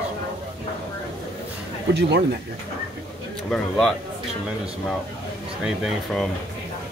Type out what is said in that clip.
What did you learn in that year? I learned a lot, tremendous amount. Anything from